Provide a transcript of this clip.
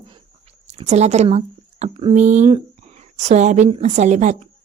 चला तर मग मी सोयाबीन मसाले भात.